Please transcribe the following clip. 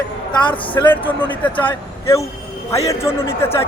তার ছেলের জন্য নিতে চায়, কেউ ভাইয়ের জন্য নিতে চায়।